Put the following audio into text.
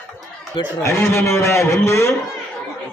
501.